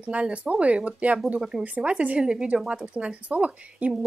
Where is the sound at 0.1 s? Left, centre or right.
Right.